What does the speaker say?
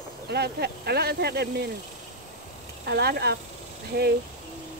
A lot of tax, that mean a lot of pay.